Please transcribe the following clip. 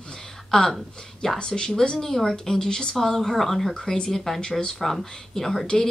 Yeah, so she lives in New York and you just follow her on her crazy adventures from, you know, her